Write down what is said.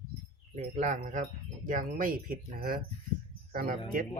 เลขล่างนะครับ ยังไม่ผิดนะฮะสำหรับ7